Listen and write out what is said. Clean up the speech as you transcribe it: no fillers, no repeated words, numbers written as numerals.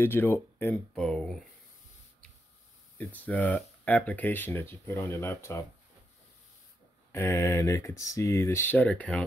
DigitalInfo. It's an application that you put on your laptop and it could see the shutter count.